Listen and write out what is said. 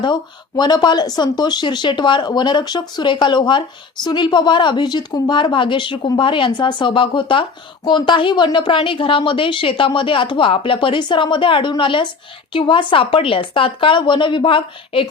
जाधव, वनपाल संतोष शिरशेटवार, वनरक्षक सुरेखा लोहार, सुनील पवार, अभिजित कुंभार, भाग्यश्री कुंभार यांचा सहभाग होता. कोणताही वन्यप्राणी घरामध्ये, शेतामध्ये अथवा आपल्या परिसरामध्ये आढळून आल्यास किंवा सापडल्यास तात्काळ वन विभाग.